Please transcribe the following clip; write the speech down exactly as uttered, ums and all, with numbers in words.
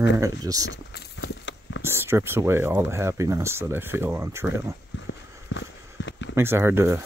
It just strips away all the happiness that I feel on trail. Makes it hard to